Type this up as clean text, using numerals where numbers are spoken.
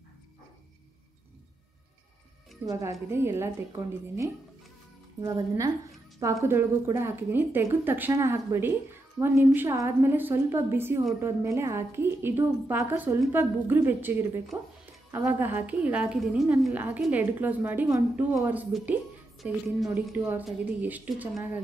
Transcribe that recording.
ಇವಾಗ ಆಗಿದೆ, ಎಲ್ಲ ತೆಕ್ಕೊಂಡಿದ್ದೀನಿ. ಇವಾಗ ಅದನ್ನು ಪಾಕದೊಳಗೂ ಕೂಡ ಹಾಕಿದ್ದೀನಿ. ತೆಗೆದ ತಕ್ಷಣ ಹಾಕಬೇಡಿ, ಒಂದು ನಿಮಿಷ ಆದಮೇಲೆ ಸ್ವಲ್ಪ ಬಿಸಿ ಹೊರಟೋದ್ಮೇಲೆ ಹಾಕಿ. ಇದು ಪಾಕ ಸ್ವಲ್ಪ ಉಗುರು ಬೆಚ್ಚಗಿರಬೇಕು, ಆವಾಗ ಹಾಕಿ. ಈಗ ಹಾಕಿದ್ದೀನಿ ನಾನು. ಹಾಕಿ ಲೆಡ್ ಕ್ಲೋಸ್ ಮಾಡಿ 1-2 ಅವರ್ಸ್ ಬಿಟ್ಟು ತೆಗಿತೀನಿ. ನೋಡಿ, 2 ಅವರ್ಸ್ ಆಗಿದೆ, ಎಷ್ಟು ಚೆನ್ನಾಗಿ.